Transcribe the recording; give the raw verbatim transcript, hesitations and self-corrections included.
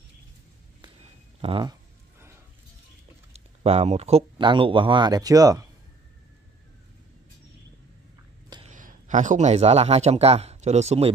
Đó. Và một khúc đang nụ và hoa, đẹp chưa? Hai khúc này giá là hai trăm k cho đơn số mười.